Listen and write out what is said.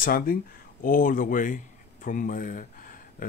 Sanding all the way from.